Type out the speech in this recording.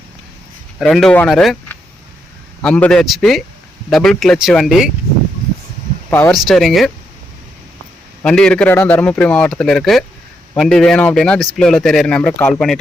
ரெண்டு owner, 50 HP, double clutch வண்டி, power steering. வண்டி இருக்கிற இடம் தருமபுரி மாவட்டத்தில் இருக்குது. வண்டி வேணும் அப்படின்னா டிஸ்பிளேவில் தெரியிற நம்பருக்கு கால் பண்ணிவிட்டு.